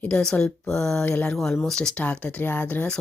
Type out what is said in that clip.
ಇದು ಸ್ವಲ್ಪ ಎಲ್ಲರಿಗೂ ಆಲ್ಮೋಸ್ಟ್ ಇಷ್ಟ ಆಗ್ತೈತ್ರಿ. ಆದ್ರೆ.